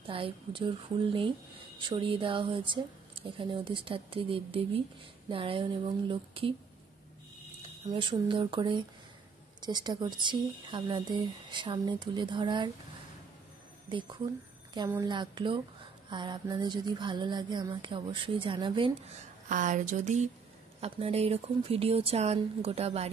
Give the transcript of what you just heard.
তাই পুজোর ফুল নেই, সরিয়ে দেওয়া হয়েছে। এখানে অধিষ্ঠাত্রী দেবদেবী নারায়ণ এবং লক্ষ্মী। আমরা সুন্দর করে চেষ্টা করছি আপনাদের সামনে তুলে ধরার। দেখুন কেমন লাগলো, আর আপনাদের যদি ভালো লাগে আমাকে অবশ্যই জানাবেন। আর যদি আপনারা এরকম ভিডিও চান গোটা বাড়ি।